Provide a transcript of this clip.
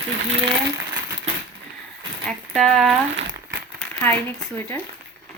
গিয়ে একটা high neck sweater.